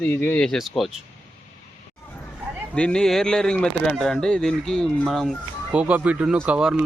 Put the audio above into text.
ఈజీగా చేసేసుకోవచ్చు. దీన్ని air layering method అంటారండి. దీనికి మనం కోకోపీటును కవర్.